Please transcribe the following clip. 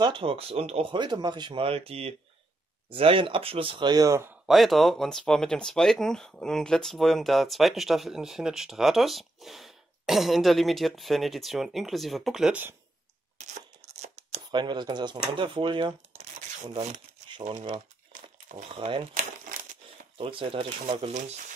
Satox und auch heute mache ich mal die Serienabschlussreihe weiter und zwar mit dem zweiten und letzten Volume der zweiten Staffel Infinite Stratos in der limitierten Fan-Edition inklusive Booklet. Befreien wir das Ganze erstmal von der Folie und dann schauen wir auch rein. Auf der Rückseite hatte ich schon mal gelunzt.